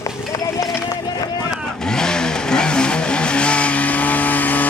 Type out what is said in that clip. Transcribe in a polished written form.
Viene, viene, viene, viene, viene.